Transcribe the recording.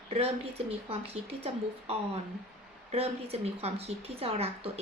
เริ่มที่จะมีความคิดที่จะ move on เริ่มที่จะมีความคิดที่จะรักตัว